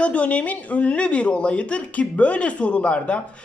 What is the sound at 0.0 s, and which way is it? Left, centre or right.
Speech, left.